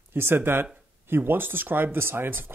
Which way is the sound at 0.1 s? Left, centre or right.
Right.